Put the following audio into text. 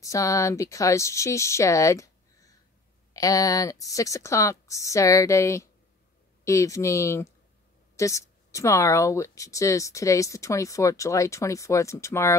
It's on because she shed, and 6 o'clock Saturday evening, this tomorrow, which is today's the 24th, July 24th, and tomorrow.